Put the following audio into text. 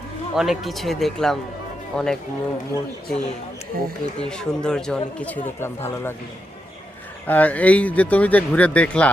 অনেক কিছুই দেখলাম, অনেক মূর্তি, প্রকৃতির সৌন্দর্য, অনেক কিছুই দেখলাম, ভালো লাগলো। এই যে তুমি যে ঘুরে দেখলা।